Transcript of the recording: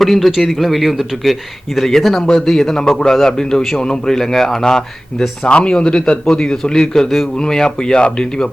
அப்படின்ற செய்திகளும் வெளியே வந்துட்டு இருக்கு. இதில் எதை நம்புறது எதை நம்பக்கூடாது அப்படின்ற விஷயம் ஒன்றும் புரியலங்க. ஆனால் இந்த சாமி வந்துட்டு தற்போது இதை சொல்லியிருக்கிறது உண்மையா பொய்யா அப்படின்ட்டு இப்போ.